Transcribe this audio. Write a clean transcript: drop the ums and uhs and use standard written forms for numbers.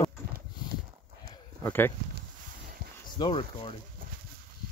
Okay. Still recording.